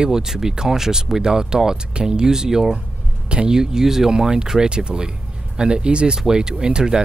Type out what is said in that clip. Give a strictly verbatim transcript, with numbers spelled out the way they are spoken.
Able to be conscious without thought, can use your can you use your mind creatively? And the easiest way to enter that.